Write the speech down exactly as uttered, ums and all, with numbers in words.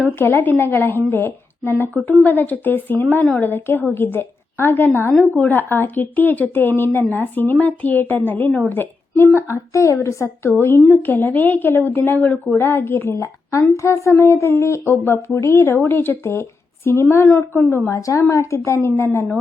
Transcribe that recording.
ಕೆಲ ದಿನಗಳ ಹಿಂದೆ ನನ್ನ ಕುಟುಂಬದ ಜೊತೆ ಸಿನಿಮಾ ನೋಡೋದಕ್ಕೆ ಹೋಗಿದ್ದೆ. ಆಗ ನಾನು ಕೂಡ ಆ ಕಿಟ್ಟಿಯ ಜೊತೆ ನಿನ್ನನ್ನು ಸಿನಿಮಾ ಥಿಯೇಟರ್ನಲ್ಲಿ ನೋಡಿದೆ. ನಿಮ್ಮ ಅತ್ತೆಯವರು ಸತ್ತು ಇನ್ನು ಕೆಲವೇ ಕೆಲವು ದಿನಗಳು ಕೂಡ ಆಗಿರಲಿಲ್ಲ. ಅಂಥ ಸಮಯದಲ್ಲಿ ಒಬ್ಬ ಪುಡಿ ರೌಡಿ ಜೊತೆ ಸಿನಿಮಾ ನೋಡಿಕೊಂಡು ಮಜಾ ಮಾಡ್ತಿದ್ದ ನಿನ್ನನ್ನು.